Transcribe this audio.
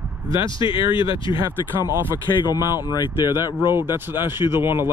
That's the area that you have to come off of Cagle Mountain right there. That road, that's actually the 111.